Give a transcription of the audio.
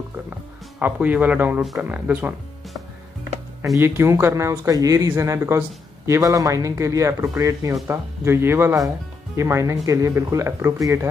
करना, आपको ये वाला डाउनलोड करना है, this one. And ये क्यों करना है उसका ये रीज़न है because ये वाला माइनिंग के लिए अप्रोप्रिएट नहीं होता, जो ये वाला है ये माइनिंग के लिए बिल्कुल अप्रोप्रिएट है।